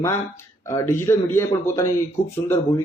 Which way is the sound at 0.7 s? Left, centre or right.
Centre.